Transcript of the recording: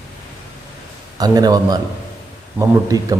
അങ്ങനെ വന്നാൽ മമ്മൂട്ടി.